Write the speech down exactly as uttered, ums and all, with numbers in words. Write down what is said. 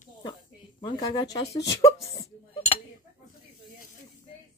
No, manca cacciasse giusto.